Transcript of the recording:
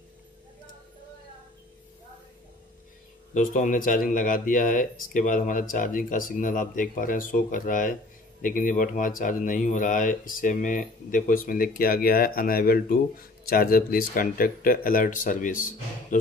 दोस्तों हमने चार्जिंग लगा दिया है। इसके बाद हमारा चार्जिंग का सिग्नल आप देख पा रहे हैं शो कर रहा है, लेकिन ये बट हमारा चार्ज नहीं हो रहा है। इससे हमें देखो इसमें लिख के आ गया है unable to charger, please contact alert service.